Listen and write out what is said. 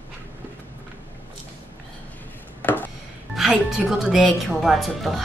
はい、ということで今日はちょっと。